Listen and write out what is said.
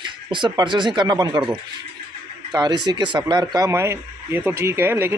उससे परचेसिंग करना बंद कर दो। कारईसी के सप्लायर कम है ये तो ठीक है, लेकिन।